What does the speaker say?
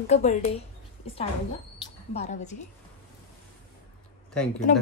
उनका birthday start होगा 12 बजे। Thank you.